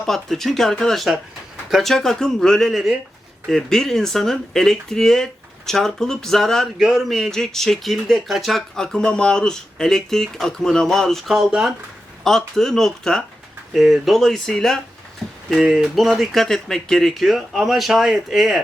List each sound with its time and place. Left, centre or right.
0.0 s speech: centre